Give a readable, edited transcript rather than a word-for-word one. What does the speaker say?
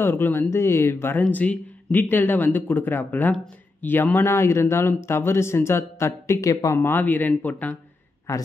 அவர்களும் வந்து வரைஞ்சி டீட்டெயில்டாக வந்து கொடுக்குறாப்புல. யமனா இருந்தாலும் தவறு செஞ்சால் தட்டி கேட்பான் மாவீரன் போட்டான்.